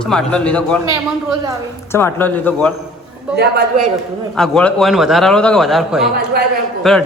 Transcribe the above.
ચમ આટલો લીધો ગોળ? મહેમાન રોજ આવે. ચમ આટલો લીધો ગોળ? આ ગોળ કોઈને વધારે આલો તો કે વધારે કોઈ? પેલા.